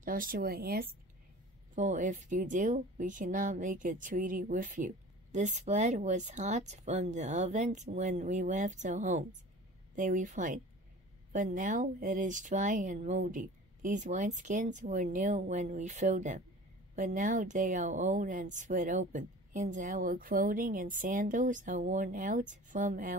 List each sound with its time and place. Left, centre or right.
0.0 s speech: right